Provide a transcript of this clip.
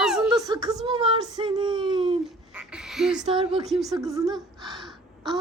Ağzında sakız mı var senin? Göster bakayım sakızını.